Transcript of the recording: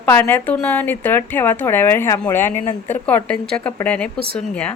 पाण्यातून नितळत ठेवा थोड्या वेळ ह्यामुळे आणि नंतर कॉटनच्या कपड्याने पुसून घ्या.